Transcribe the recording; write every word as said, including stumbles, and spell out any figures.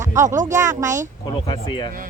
ออกลูกยากไหม โคโลคาเซียครับ